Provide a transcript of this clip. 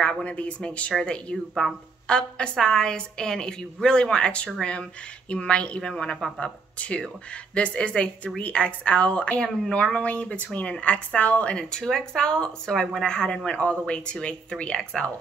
Grab one of these, make sure that you bump up a size, and if you really want extra room, you might even want to bump up two. This is a 3XL. I am normally between an XL and a 2XL, so I went ahead and went all the way to a 3XL.